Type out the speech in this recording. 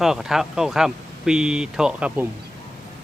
เข้าข้ามปีเถาะครับผม